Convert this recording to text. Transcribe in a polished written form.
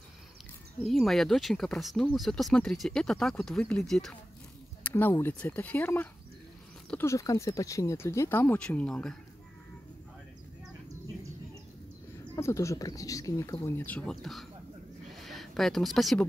И моя доченька проснулась. Вот посмотрите, это так вот выглядит на улице. Это ферма. Тут уже в конце почти нет людей, там очень много. А тут уже практически никого нет животных. Поэтому спасибо.